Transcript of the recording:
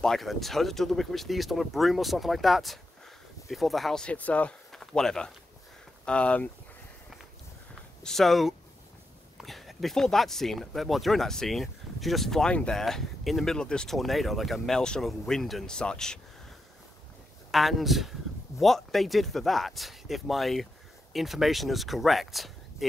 Bike and then turns into the Wicked Witch of the East on a broom or something like that before the house hits her, whatever. So before that scene, well, during that scene, she's just flying there in the middle of this tornado, like a maelstrom of wind and such. And what they did for that, if my information is correct,